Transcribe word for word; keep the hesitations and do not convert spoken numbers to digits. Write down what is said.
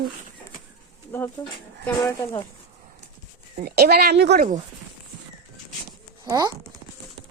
ধর তো ক্যামেরাটা ধর। এবার আমি করব। হ্যাঁ।